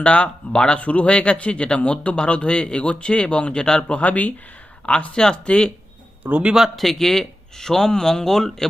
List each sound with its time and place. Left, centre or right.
0.0 s speech: left
6.2 s a man's voice: right
6.7 s speech: centre